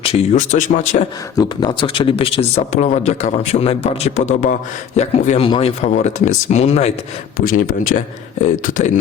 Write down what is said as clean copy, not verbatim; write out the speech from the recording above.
Czy już coś macie lub na co chcielibyście zapolować, jaka wam się najbardziej podoba. Jak mówiłem, moim faworytem jest Moon Knight, później będzie tutaj.